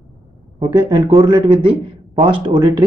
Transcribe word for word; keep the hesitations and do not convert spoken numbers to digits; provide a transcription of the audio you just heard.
Okay, and correlate with the past auditory.